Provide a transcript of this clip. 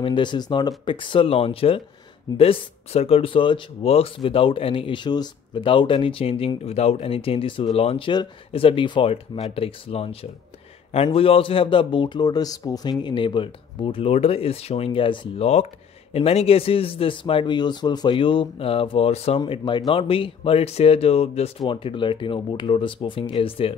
I mean, this is not a Pixel launcher. This circle to search works without any issues, without any changes to the launcher. It's a default Matrix launcher. And we also have the bootloader spoofing enabled. Bootloader is showing as locked. In many cases, this might be useful for you. For some, it might not be, but it's here to just wanted to let you know bootloader spoofing is there.